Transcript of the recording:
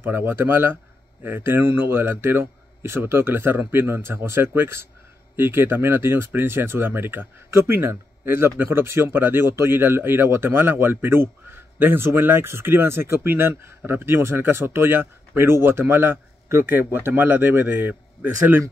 Para Guatemala, tener un nuevo delantero y sobre todo que le está rompiendo en San José Earthquakes y que también ha tenido experiencia en Sudamérica. ¿Qué opinan? ¿Es la mejor opción para Diego Toya ir a Guatemala o al Perú? Dejen su buen like, suscríbanse, ¿qué opinan? Repetimos en el caso Toya, Perú, Guatemala. Creo que Guatemala debe de hacer lo